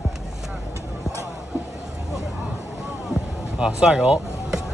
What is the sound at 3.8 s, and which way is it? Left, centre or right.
Speech, centre.